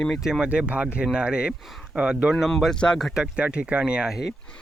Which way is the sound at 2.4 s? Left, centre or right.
Centre.